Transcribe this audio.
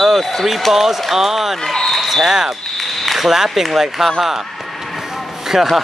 Oh, 3 balls on. Tab. Clapping like haha.